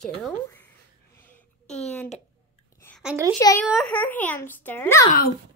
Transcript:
And I'm going to show you her hamster. No!